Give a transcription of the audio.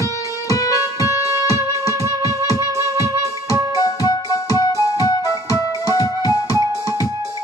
(no speech)